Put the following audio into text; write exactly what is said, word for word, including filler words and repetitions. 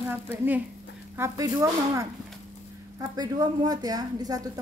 H P nih, H P dua muat. H P dua muat ya di satu tempat.